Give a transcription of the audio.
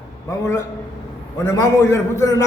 মামু মানে মামু ইয়ার পুত্রের।